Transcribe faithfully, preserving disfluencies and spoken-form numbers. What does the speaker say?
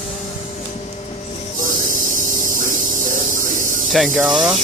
Tangara.